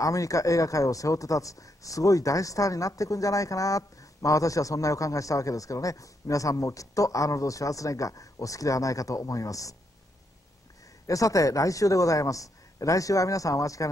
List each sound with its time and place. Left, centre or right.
0.0 s speech: left
11.1 s speech: left